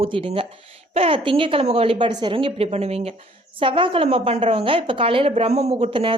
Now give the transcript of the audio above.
ஊற்றிடுங்க. இப்போ திங்கக்கிழமை வழிபாடு செய்கிறவங்க இப்படி பண்ணுவீங்க. செவ்வாய்க்கிழமை பண்ணுறவங்க இப்போ காலையில் பிரம்ம முகூர்த்த நேரத்தில்.